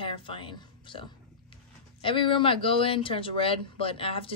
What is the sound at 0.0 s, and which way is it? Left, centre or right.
A woman's voice, centre.